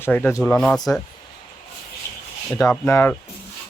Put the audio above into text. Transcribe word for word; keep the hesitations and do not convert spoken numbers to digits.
মশারিটা ঝুলানো আছে। এটা আপনার।